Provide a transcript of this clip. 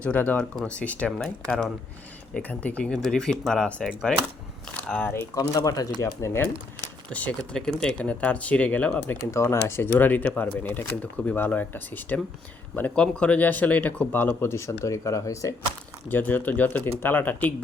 জোড়া দেওয়ার কোনো সিস্টেম নাই, কারণ এখান থেকে কিন্তু রিফিট মারা আছে একবারে। আর এই কম দামাটা যদি আপনি নেন তো সেক্ষেত্রে কিন্তু এখানে তার ছিঁড়ে গেলেও আপনি কিন্তু অনায়াসে জোড়া দিতে পারবেন। এটা কিন্তু খুবই ভালো একটা সিস্টেম, মানে কম খরচে আসলে এটা খুব ভালো পজিশন তৈরি করা হয়েছে। যতদিন তালাটা টিকবে।